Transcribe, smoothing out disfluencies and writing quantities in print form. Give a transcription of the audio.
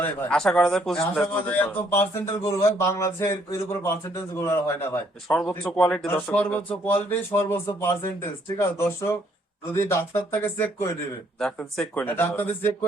ভাই। আশা করা যায় 25 প্লাস। আশা করা যায় এত পার্সেন্টের গরু ভাই, বাংলাদেশে এর উপরে পার্সেন্টেজ গরু আর হয় না ভাই। সর্বোচ্চ কোয়ালিটি দর্শক, সর্বোচ্চ কোয়ালিটি, সর্বোচ্চ পার্সেন্টেজ, ঠিক আছে। দর্শক যদি ডাক্তার থেকে চেক করে নেবে, ডাক্তার চেক করে নিতে পারবে। Doctor check.